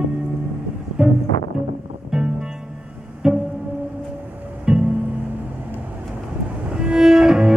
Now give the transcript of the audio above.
(no speech)